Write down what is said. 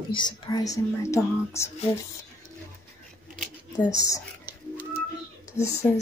Be surprising my dogs with this. This is.